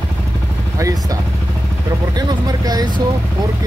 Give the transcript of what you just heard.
Ahí está. ¿Pero por qué nos marca eso? Porque